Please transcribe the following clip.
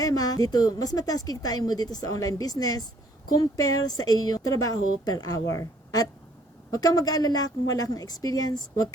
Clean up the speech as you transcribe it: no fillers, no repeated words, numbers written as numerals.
Dito, mas mataas kikitain mo dito sa online business compare sa iyong trabaho per hour. At huwag kang mag-aalala kung wala kang experience. Huwag